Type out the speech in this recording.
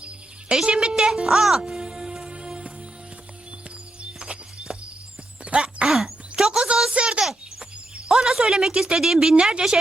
İşim bitti. Aa. Çok uzun sürdü. Ona söylemek istediğim binlerce şey.